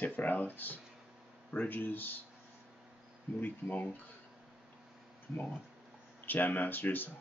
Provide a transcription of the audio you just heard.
Hit for Alex. Bridges. Malik Monk. Come on. Jam Masters.